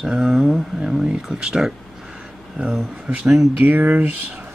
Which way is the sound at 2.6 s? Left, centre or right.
Right.